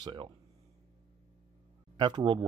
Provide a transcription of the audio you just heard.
Sale. After World War